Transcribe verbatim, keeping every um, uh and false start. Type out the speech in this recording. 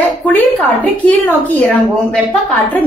குளிர் காற்று கீழ் நோக்கி இறங்கும், வெப்ப காற்று.